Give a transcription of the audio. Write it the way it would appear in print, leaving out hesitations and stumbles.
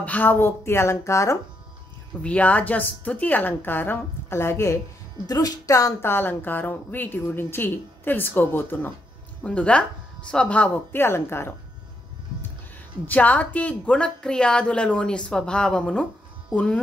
స్వభావోక్తి అలంకారం, వ్యాజస్తుతి అలంకారం, అలాగే దృష్టాంతాలంకారం, వీటి గురించి తెలుసుకోబోతున్నాం. ముందుగా స్వభావోక్తి అలంకారం. జాతి గుణక్రియాదులలోని స్వభావమును